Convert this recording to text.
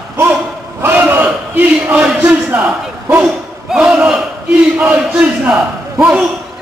Bóg, honor i ojczyzna! Bóg, honor i ojczyzna! Bóg,